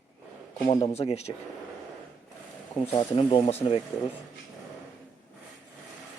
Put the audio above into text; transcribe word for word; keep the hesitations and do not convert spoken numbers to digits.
Kumandamıza geçecek. Kum saatinin dolmasını bekliyoruz.